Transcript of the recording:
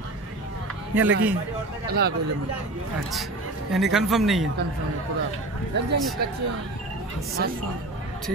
या लगी? अल्लाह को इल्म है। अच्छा, यानी कंफर्म नहीं है। कंफर्म है पूरा लग जाएंगे कच्चे हैं। सही।